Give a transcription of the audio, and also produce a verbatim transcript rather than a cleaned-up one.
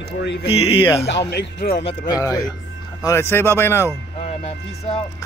Before even Y- yeah. leaving, I'll make sure I'm at the right All right. place. All right, say bye-bye now. All right, man. Peace out.